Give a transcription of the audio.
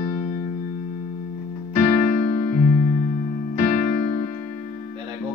Then I go